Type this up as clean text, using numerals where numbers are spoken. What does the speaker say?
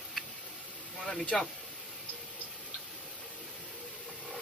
Won't let me jump.